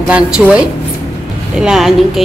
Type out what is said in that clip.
Vàng chuối. Đây là những cái.